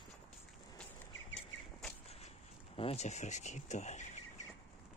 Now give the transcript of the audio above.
Ah, c'è freschetto, eh.